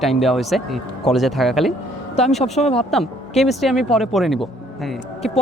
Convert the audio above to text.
Time দেওয়া হয়েছে কলেজে থাকাকালীন। তো আমি সবসময় ভাবতাম কেমিস্ট্রি আমি পরে পড়ে নিব, কি।